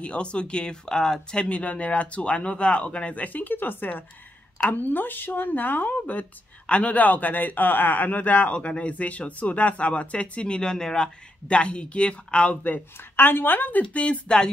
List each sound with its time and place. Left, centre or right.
0.0 s speech: left
1.5 s speech: left
3.4 s a man's voice: left
6.7 s a man's voice: left
12.6 s a man's voice: left
13.9 s speech: left